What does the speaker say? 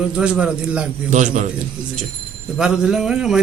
10-12 দিন লাগবে। 10-12 দিন। জি। 12 দিন লাগবে।